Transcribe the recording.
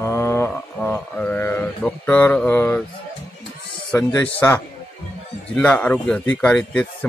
Doctor Sanjay Shah, જિલ્લા આરોગ્ય અધિકારી, તે.